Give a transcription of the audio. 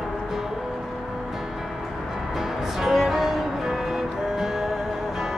Swearing me down.